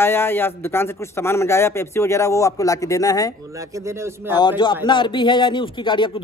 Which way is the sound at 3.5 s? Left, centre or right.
Centre.